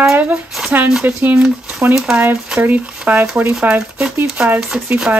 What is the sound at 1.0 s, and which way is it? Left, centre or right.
Speech, right.